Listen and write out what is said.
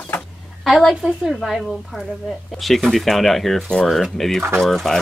I like the survival part of it. She can be found out here for maybe 4 or 5